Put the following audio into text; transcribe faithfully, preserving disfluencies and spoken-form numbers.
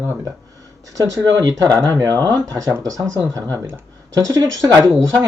생각합니다. 칠천칠백 원 이탈 안 하면 다시 한번 더 상승은 가능합니다. 전체적인 추세가 아직 우상향.